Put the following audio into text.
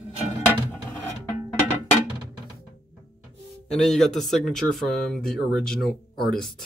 And then you got the signature from the original artist.